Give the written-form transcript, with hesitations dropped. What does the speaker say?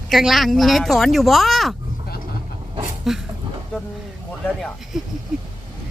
ข้างล่างมีให้ถอนอยู่บ่ จนหมดแล้วเนี่ย